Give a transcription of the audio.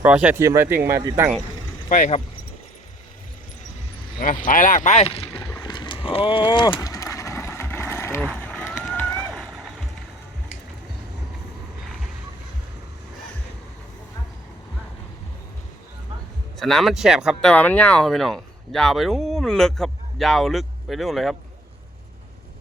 รอแค่ทีมไรติ้งมาติดตั้งไฟครับ อ่ะไปลากไป โอ้ สนามมันแคบครับแต่ว่ามันยาวครับพี่น้อง ยาวไปนู้นมันลึกครับ ยาวลึกไปนู่นเลยครับ